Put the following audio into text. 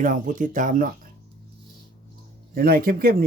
น้องผู้ติดตามเนาะ น้อยๆ เข้มๆ น